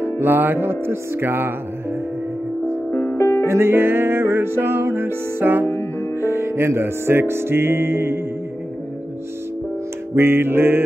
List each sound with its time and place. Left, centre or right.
0.0 s music: right
2.9 s music: left
3.2 s music: left
3.4 s music: right
10.1 s music: right